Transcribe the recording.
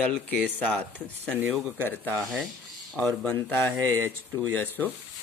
जल के साथ संयोग करता है और बनता है H2SO।